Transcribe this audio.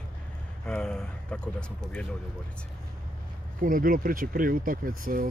Tako da smo pobijedili ovdje u Vodici. Puno je bilo priče prije utakmice o